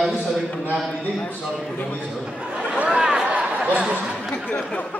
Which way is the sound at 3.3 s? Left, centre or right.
Right.